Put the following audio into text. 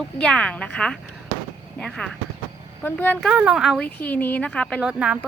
ทุกอย่างนะคะ เนี่ยค่ะ เพื่อนๆก็ลองเอาวิธีนี้นะคะ ไปรดน้ำ